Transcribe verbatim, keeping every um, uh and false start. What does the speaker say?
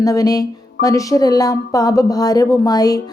ന്നവനെ മനുഷ്യരെല്ലാം പാപഭാരവുമായി.